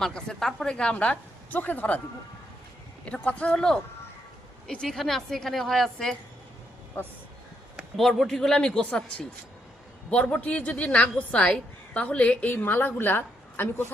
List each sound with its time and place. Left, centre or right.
0.0 s a woman's voice: centre
3.1 s a woman's voice: centre
7.0 s a woman's voice: left
7.9 s a woman's voice: centre; by 13.8 s left